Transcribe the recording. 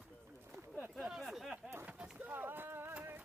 Let's go.